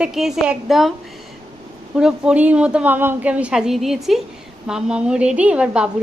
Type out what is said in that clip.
কেসে একদম পুরো পরীর মতো মামামকে আমি সাজিয়ে দিয়েছি। মাম্মামও রেডি। এবার বাবুর।